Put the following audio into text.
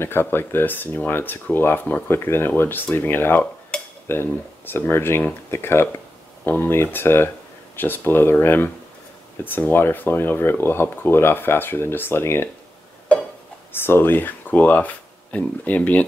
In a cup like this and you want it to cool off more quickly than it would just leaving it out, then submerging the cup only to just below the rim, get some water flowing over it, will help cool it off faster than just letting it slowly cool off in ambient.